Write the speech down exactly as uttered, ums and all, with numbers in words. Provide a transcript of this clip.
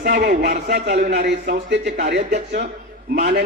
व वारसा चालविणारे संस्थेचे कार्याध्यक्ष माननीय.